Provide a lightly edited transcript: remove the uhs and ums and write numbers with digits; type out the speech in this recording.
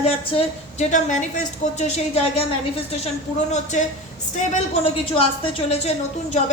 যাচ্ছে, যেটা ম্যানিফেস্ট করছে সেই জায়গায় ম্যানিফেস্টেশন পূরণ হচ্ছে, স্টেবল কোনো কিছু আসতে চলেছে, নতুন জবে।